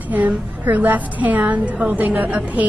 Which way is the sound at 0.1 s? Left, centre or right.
Right.